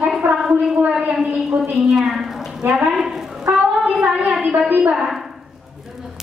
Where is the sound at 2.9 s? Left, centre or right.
Centre.